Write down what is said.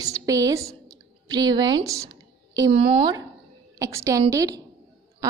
Space prevents a more extended.